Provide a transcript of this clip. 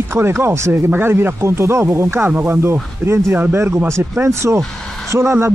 Piccole cose che magari vi racconto dopo con calma quando rientri in albergo, ma se penso solo alla